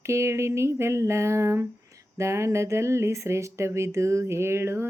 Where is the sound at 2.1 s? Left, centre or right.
Right.